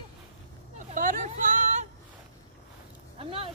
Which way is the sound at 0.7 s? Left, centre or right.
Right.